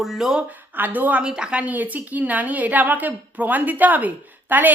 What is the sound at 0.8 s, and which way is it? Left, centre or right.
Speech, right.